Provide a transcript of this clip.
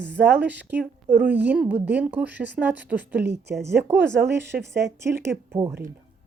З залишків руїн будинку XVI століття, з якого залишився тільки погріб.